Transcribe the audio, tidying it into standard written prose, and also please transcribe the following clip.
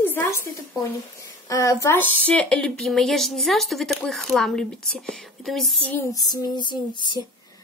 Не знаю, что это пони. Ваше любимое. Я же не знаю, что вы такой хлам любите. Поэтому извините меня, извините.